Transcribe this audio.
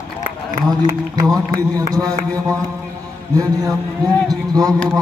ہاں جی، 20 دیاں ترے گیماں، جیہڑی ٹیم دو گیماں۔